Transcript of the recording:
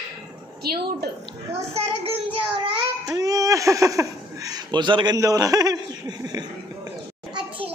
Cute. बहुत सारा गंजा हो रहा है। बहुत सारा गंजा हो रहा है। अच्छी।